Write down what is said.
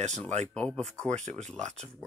Light bulb, of course, it was lots of work.